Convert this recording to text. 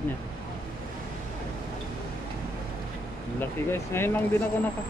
Niya. Laki guys. Ngayon lang din ako.